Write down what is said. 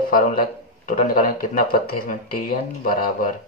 Formula total निकालेंगे कितना पत्ते है इसमें, TN बराबर।